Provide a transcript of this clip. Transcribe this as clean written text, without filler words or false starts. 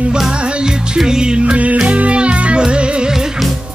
Why you treat me this way?